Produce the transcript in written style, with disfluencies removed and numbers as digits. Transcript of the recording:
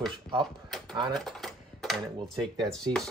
Push up on it, and it will take that C.